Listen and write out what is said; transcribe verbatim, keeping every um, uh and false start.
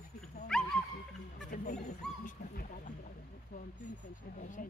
Vor dem Bühnenfenster.